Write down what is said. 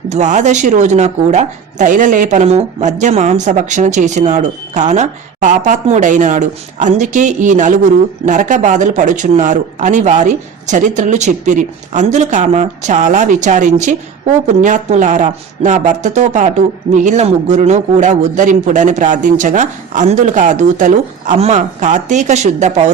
ద్వాదశి రోజున కూడా తైలలేపనము, మద్య మాంసభక్షణ చేసినాడు. కాన పాపాత్ముడైనాడు. అందుకే ఈ నలుగురు నరక బాధలు పడుచున్నారు అని వారి చరిత్రలు చెప్పిరి. అందులో కామ చాలా విచారించి, ఓ పుణ్యాత్ములారా, నా భర్తతో పాటు మిగిలిన ముగ్గురును కూడా ఉద్ధరింపుడని ప్రార్థించగా, అందులో ఆ దూతలు, అమ్మ, కార్తీక శుద్ధ